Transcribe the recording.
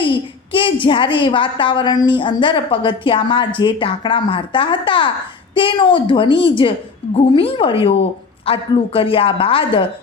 કે જ્યારે વાતાવરણની અંદર પગથિયામાં જે ટાંકણા મારતા હતા તેનો ધ્વનિ જ ઘૂમી વળ્યો. આટલું કર્યા બાદ.